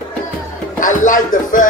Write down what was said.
I like the fair.